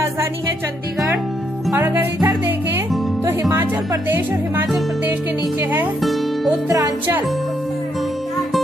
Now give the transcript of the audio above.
राजधानी है चंडीगढ़। और अगर इधर देखें तो हिमाचल प्रदेश और हिमाचल प्रदेश के नीचे है उत्तरांचल।